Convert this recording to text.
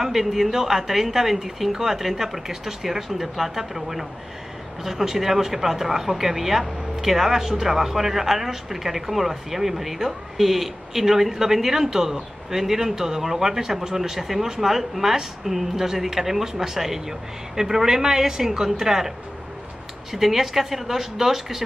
Vendiendo a 30, 25, a 30, porque estos cierres son de plata, pero bueno, nosotros consideramos que para el trabajo que había, quedaba su trabajo. Ahora os explicaré cómo lo hacía mi marido. Y lo vendieron todo, lo vendieron todo, con lo cual pensamos, bueno, si hacemos mal, más nos dedicaremos más a ello. El problema es encontrar, si tenías que hacer dos que se